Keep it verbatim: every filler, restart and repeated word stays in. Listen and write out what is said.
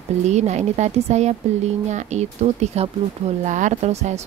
Beli. Nah, ini tadi saya belinya itu tiga puluh dolar, terus saya.